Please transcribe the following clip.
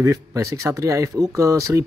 Basic Satria FU ke